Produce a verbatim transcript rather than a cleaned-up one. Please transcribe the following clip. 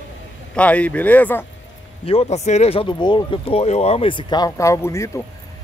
Tá aí, beleza? E outra cereja do bolo, que eu tô, eu amo esse carro, carro bonito.